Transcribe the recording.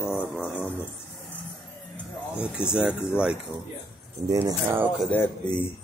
Fard Muhammad look exactly like him. And then how could that be?